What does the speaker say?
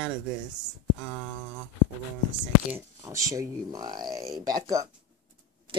Out of this. Hold on a second. I'll show you my backup.